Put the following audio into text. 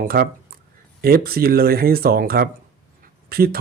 ครับ FC เลยให้2ครับ พี่